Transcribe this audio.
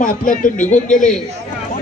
आपल्यातून निघून गेले.